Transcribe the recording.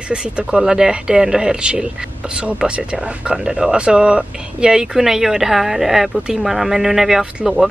Jag ska sitta och kolla det, det är ändå helt chill. Så hoppas jag att jag kan det då. Alltså, jag har ju kunnat göra det här på timmarna, men nu när vi har haft lov.